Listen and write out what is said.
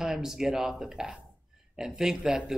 Get off the path and think that the